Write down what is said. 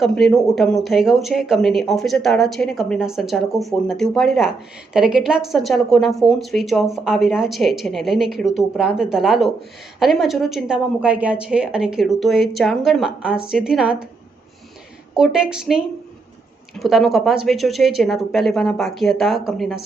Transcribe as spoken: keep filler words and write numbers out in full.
કંપનીનું ઉઠમણું થઈ ગયું છે. કંપનીની ઓફિસે તાળા છે અને કંપનીના સંચાલકો ફોન નથી ઉપાડી રહ્યા, ત્યારે કેટલાક સંચાલકોના phone switch off આવી રહ્યા છે, જેને લઈને ખેડૂતો ઉપરાંત દલાલો અને મજૂરો ચિંતામાં મુકાઈ ગયા છે. અને ખેડૂતોએ ચાંગણમાં આ સિદ્ધિનાથ કોટેક્સની પોતાનો કપાસ વેચ્યો છે, જેના રૂપિયા લેવાના બાકી હતા. કંપનીના.